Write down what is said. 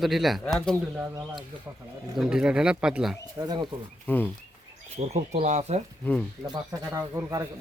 তো ঢিলা? একদম ঢিলা ঢালা, একদম পাতলা। একদম ঢিলা ঢালা পাতলা। এই দেখো তোলা। ওর খুব তোলা আছে। এটা বাচ্চা কাটা গরু কারে।